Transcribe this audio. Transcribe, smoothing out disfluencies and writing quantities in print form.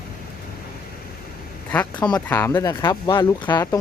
ทักเข้ามาถามได้นะครับว่าลูกค้าต้อง